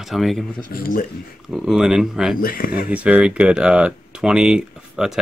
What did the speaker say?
Tell me again what this is. Linen. Linen, right? Yeah, he's very good. 20 attack.